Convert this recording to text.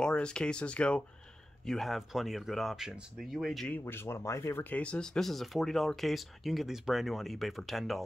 Far as cases go, you have plenty of good options. The UAG, which is one of my favorite cases, this is a $40 case. You can get these brand new on eBay for $10.